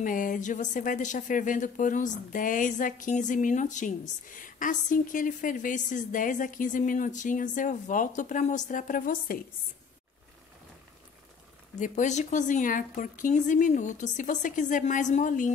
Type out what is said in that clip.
Médio, você vai deixar fervendo por uns 10 a 15 minutinhos. Assim que ele ferver esses 10 a 15 minutinhos, eu volto para mostrar para vocês. Depois de cozinhar por 15 minutos, se você quiser mais molinho,